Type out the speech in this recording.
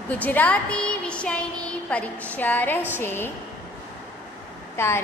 ગુજરાતી વિષયની પરીક્ષા રહેશે.